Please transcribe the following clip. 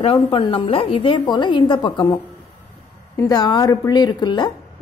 round பண்ணோம்ல, இதே போல் இந்த பக்கமும் இந்த 6 புள்ளி இருக்குல்ல,